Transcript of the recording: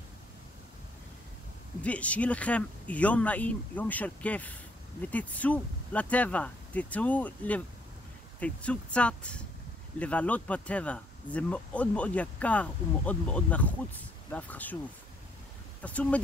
ושיהיה לכם יום נעים, יום של כיף, ותצאו לטבע, תצאו קצת לבלות בטבע. זה מאוד מאוד יקר ומאוד מאוד נחוץ ואף חשוב. תעשו.